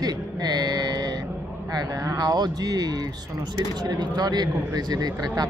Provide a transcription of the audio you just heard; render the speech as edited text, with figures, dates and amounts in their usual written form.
Sì, a oggi sono 16 le vittorie, comprese le tre tappe.